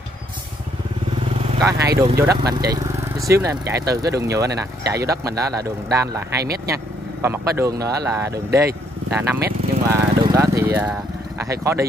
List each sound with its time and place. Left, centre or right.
1.5 s speech: centre
6.4 s speech: right
6.7 s speech: centre